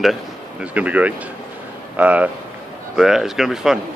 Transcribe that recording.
It's going to be great. But yeah, it's going to be fun.